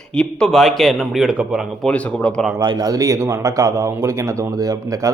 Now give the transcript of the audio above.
இப்போ பாக்கியா என்ன முடிவு எடுக்க போகிறாங்க? போலீஸை கூப்பிட போகிறாங்களா, இல்லை அதுலேயும் எதுவும் நடக்காதா? உங்களுக்கு என்ன தோணுது? இந்த கதை.